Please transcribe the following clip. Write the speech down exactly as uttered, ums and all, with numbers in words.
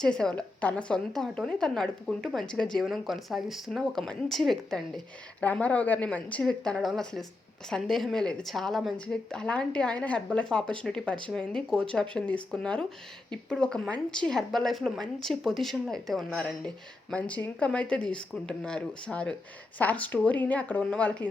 చేసేవాళ్ళు. తన సొంత ఆటోని తను నడుపుకుంటూ మంచిగా జీవనం కొనసాగిస్తున్న ఒక మంచి వ్యక్తి అండి. రామారావు గారిని మంచి వ్యక్తి అనడంలో అసలు సందేహమే లేదు. చాలా మంచి వ్యక్తి. అలాంటి ఆయన herbal life opportunity పరిచయం అయింది, కోచ్ ఆప్షన్ తీసుకున్నారు. ఇప్పుడు ఒక మంచి హెర్బల్ లైఫ్లో మంచి పొజిషన్లో అయితే ఉన్నారండి. మంచి ఇన్కమ్ అయితే తీసుకుంటున్నారు సారు. సార్ స్టోరీని అక్కడ ఉన్న వాళ్ళకి.